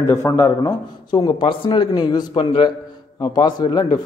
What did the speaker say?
டிஃப்ரெண்ட்டாக இருக்கணும். ஸோ உங்கள் பர்சனலுக்கு நீங்கள் யூஸ் பண்ணுற பாஸ்வேர்டெலாம்.